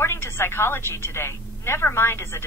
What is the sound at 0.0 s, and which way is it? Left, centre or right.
Speech, left.